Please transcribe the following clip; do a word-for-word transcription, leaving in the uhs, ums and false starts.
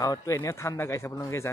গাঁৱততো এনেও ঠাণ্ডা গাইছ, আপোনালোকে জানে।